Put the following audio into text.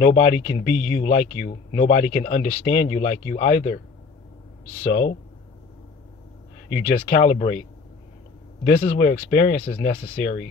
Nobody can be you like you. Nobody can understand you like you either. So, you just calibrate. This is where experience is necessary.